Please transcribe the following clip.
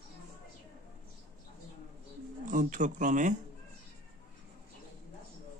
ঊর্ধ্বক্রমে।